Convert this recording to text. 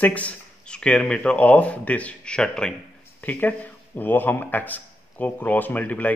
6 square metre of this shuttering, ठीक है। वो हम x को क्रॉस मल्टीप्लाई।